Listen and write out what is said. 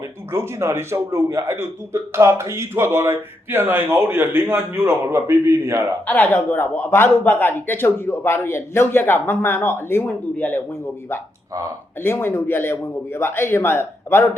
သူလုံးချင်တာလေးရှောက်လုံးနေအဲ့လို तू တခါခရီးထွက်သွားလိုက်ပြန်လာရင်ငါတို့တွေက၄၅မျိုးတောင်ငါတို့ကပေးပေးနေရတာ။ အဲ့ဒါကြောင့်ပြောတာပေါ့အဘတို့ဘက်ကဒီတက်ချုပ်ကြီးတို့အဘတို့ရဲ့လောက်ရက်ကမမှန်တော့အလင်းဝင်သူတွေကလည်းဝင်ကုန်ပြီဗျ ဟာ။ အလင်းဝင်သူတွေကလည်းဝင်ကုန်ပြီအဘအဲ့ဒီမှာအဘတို့။